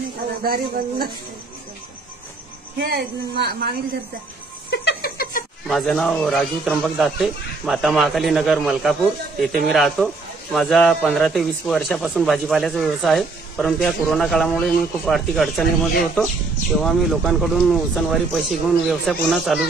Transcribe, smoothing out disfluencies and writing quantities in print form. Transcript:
उधारी बंद. हे मागील धरता. माझं नाव राजू त्र्यंबक दाते, माता महाकाली नगर, मलकापूर येथे मी राहतो. माझा 15 ते 20 वर्षापासून भाजीपाल्याचा व्यवसाय आहे, परंतु या कोरोना काळामुळे मी खूप आर्थिक अडचणीमध्ये होतो. तेव्हा मी लोकांकडून उसनवारी पैसे घेऊन व्यवसाय पुन्हा चालू.